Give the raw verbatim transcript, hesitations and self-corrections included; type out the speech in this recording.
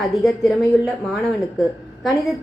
அதிக திறமையுள்ள மாணவனுக்கு கணிதத்தில்.